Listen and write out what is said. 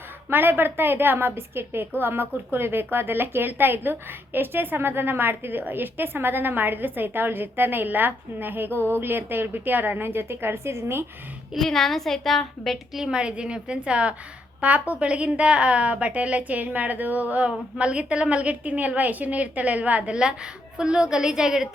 ಮಳೆ ಬರ್ತಾ ಇದೆ, ಅಮ್ಮ ಬಿಸ್ಕೆಟ್ ಬೇಕು, ಅಮ್ಮ ಕುರ್ಕುರೆ ಬೇಕು, ಅದೆಲ್ಲ ಕೇಳ್ತಾ ಇದ್ಲು. ಎಷ್ಟೇ ಸಮಾಧಾನ ಮಾಡಿದ್ರು ಸಹಿತ ಅವಳು ಇರ್ತಾನೆ ಇಲ್ಲ. ಹೇಗೋ ಹೋಗಲಿ ಅಂತ ಹೇಳ್ಬಿಟ್ಟು ಅವ್ರ ಅಣ್ಣನ ಜೊತೆ ಕಳಿಸಿದ್ದೀನಿ. ಇಲ್ಲಿ ನಾನು ಸಹಿತ ಬೆಡ್ ಕ್ಲೀನ್ ಮಾಡಿದ್ದೀನಿ ಫ್ರೆಂಡ್ಸ್. ಪಾಪು ಬೆಳಗಿಂದ ಬಟ್ಟೆ ಎಲ್ಲ ಚೇಂಜ್ ಮಾಡೋದು, ಮಲಗಿತ್ತೆಲ್ಲ ಮಲಗಿರ್ತೀನಿ ಅಲ್ವಾ, ಯಶುನೂ ಇರ್ತಾಳೆ ಅಲ್ವಾ, ಅದೆಲ್ಲ ಫುಲ್ಲು ಗಲೀಜಾಗಿರುತ್ತೆ.